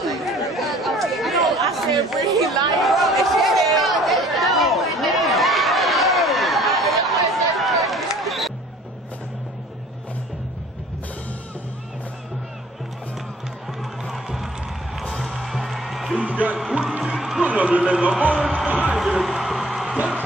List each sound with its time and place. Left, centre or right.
0.0 s chatter: centre
15.4 s music: centre
16.2 s music: right
17.0 s music: centre
17.6 s music: right
18.7 s music: right
18.9 s music: centre